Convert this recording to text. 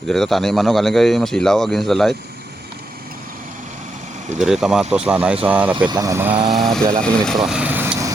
Diri ta tani man, no, galing kay masilaw against the light. Diri ta matos lanay sa lapit lang, mga pila lang kilometro.